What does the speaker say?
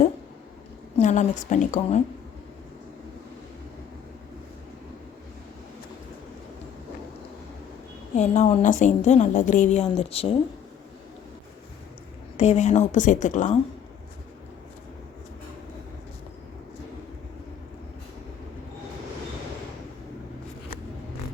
நல்லா மிக்ஸ் பண்ணிக்கோங்க. எல்லாம் ஒன்றா சேர்ந்து நல்லா கிரேவியாக வந்துடுச்சு. தேவையான உப்பு சேர்த்துக்கலாம்.